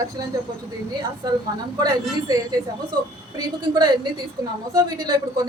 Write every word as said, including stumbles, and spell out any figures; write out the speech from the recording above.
Collection అని చెప్పొచ్చు దీన్ని. అసలు మనం కూడా ఎన్ని సేల్ చేసాము, so pre booking కూడా ఎన్ని తీసుకున్నాము. సో వీటిలో ఇప్పుడు కొన్ని.